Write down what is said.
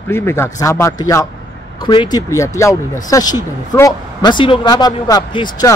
Playmaker ကစားသမားတယောက် creative player တယောက်အနေနဲ့ဆက်ရှိနေတယ်ဆိုတော့မက်ဆီလိုကစားသမားမျိုးက pace ချ